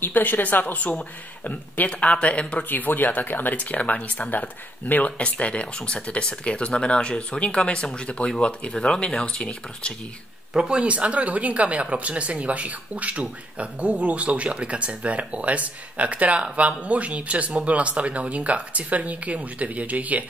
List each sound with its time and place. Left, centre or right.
0.0 s speech: left
2.7 s speech: left
10.5 s speech: centre
10.8 s speech: right